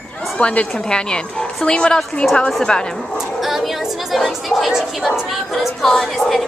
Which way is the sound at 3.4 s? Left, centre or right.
Centre.